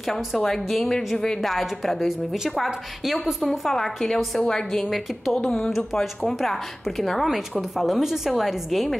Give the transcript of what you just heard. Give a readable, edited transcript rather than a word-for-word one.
Que é um celular gamer de verdade para 2024, e eu costumo falar que ele é o celular gamer que todo mundo pode comprar, porque normalmente quando falamos de celulares gamer,